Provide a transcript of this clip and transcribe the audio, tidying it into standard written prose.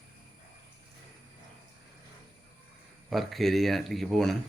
Work ഏരിയയിലേക്ക് പോവാണ്.